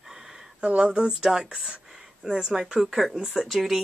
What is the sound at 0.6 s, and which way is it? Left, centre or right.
Speech, right.